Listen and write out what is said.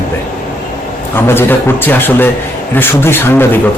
আমরা যেটা করছি আসলে এটা শুধুই সাংবাদিকতা।